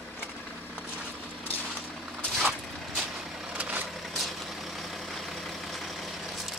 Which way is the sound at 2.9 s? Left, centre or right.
Centre.